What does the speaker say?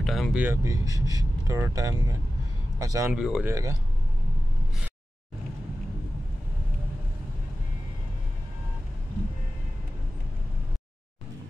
Time भी अभी थोड़ा टाइम में आसान भी हो जाएगा।